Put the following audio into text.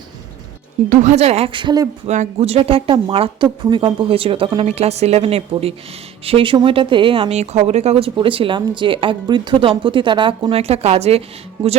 2001 সালে গুজরাটে একটা মারাত্মক ভূমিকম্প হয়েছিল, তখন আমি ক্লাস 11-এ পড়ি। সেই সময়টাতে আমি খবরের কাগজে পড়েছিলাম যে এক বৃদ্ধ দম্পতি তারা কোনো একটা কাজে গুজরাট।